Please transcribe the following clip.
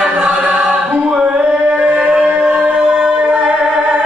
Away.